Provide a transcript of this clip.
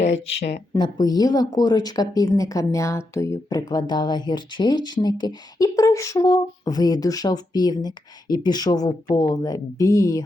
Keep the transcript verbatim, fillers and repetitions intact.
Боляче. Напоїла курочка півника м'ятою, прикладала гірчичники, і пройшло, видушав півник і пішов у поле, біг.